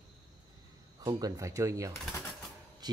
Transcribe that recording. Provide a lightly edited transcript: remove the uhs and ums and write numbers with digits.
Không cần phải chơi nhiều.